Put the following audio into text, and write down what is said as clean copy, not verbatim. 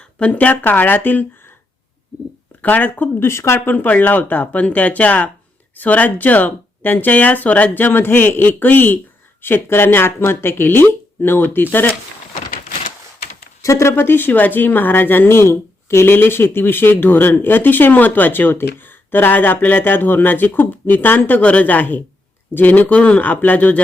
पण त्या काळात खूप दुष्काळ पण पडला होता, पण त्यांच्या या स्वराज्यामध्ये एकही शेतकऱ्याने आत्महत्या केली नव्हती. तर छत्रपती शिवाजी महाराजांनी केलेले शेतीविषयक धोरण हे अतिशय महत्त्वाचे होते. तर आज आपल्याला त्या धोरणाची खूप नितांत गरज आहे, जेणेकरून आपला जो